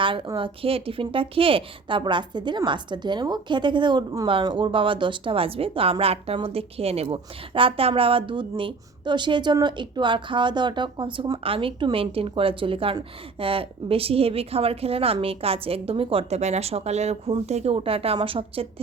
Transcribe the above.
আর খেয়ে টিফিনটা খেয়ে তারপর আস্তে ধীরে মাছটা ধুয়ে নেবো। খেতে খেতে ওর বাবা 10টা বাজবে, তো আমরা 8টার মধ্যে খেয়ে নেব। রাতে আমরা আবার দুধ নিই, তো সেই জন্য একটু আর খাওয়া দাওয়াটা কমসে কম আমি একটু মেনটেন করে চলি, কারণ বেশি হেভি খাবার খেলে না আমি কাজ একদমই করতে পারি না। সকালের ঘুম থেকে ওঠাটা আমার সবচেয়ে।